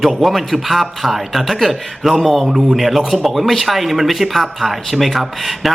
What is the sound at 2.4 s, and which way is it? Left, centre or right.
Speech, centre.